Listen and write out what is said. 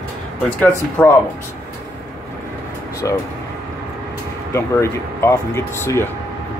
But it's got some problems. So don't very often get to see a